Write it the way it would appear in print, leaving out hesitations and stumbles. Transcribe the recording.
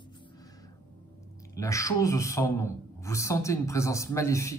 La chose sans nom. Vous sentez une présence maléfique.